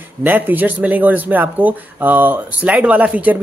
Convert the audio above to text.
नए फीचर्स मिलेंगे और इसमें आपको स्लाइड वाला फीचर भी।